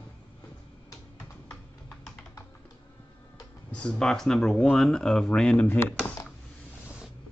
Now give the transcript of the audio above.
This is box number 1 of random hits.